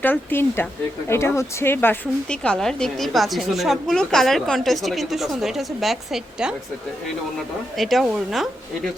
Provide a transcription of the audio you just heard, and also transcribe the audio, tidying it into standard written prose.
Total তিনটা। এটা হচ্ছে বাসন্তী কালার, দেখতেই পাচ্ছেন সবগুলো কালার কন্ট্রাস্ট কিন্তু সুন্দর। এটা হচ্ছে ব্যাক সাইডটা, এটা ওড়না। এটা।